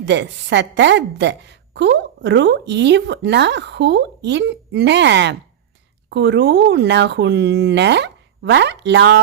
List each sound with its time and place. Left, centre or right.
0.0 s a woman's voice: right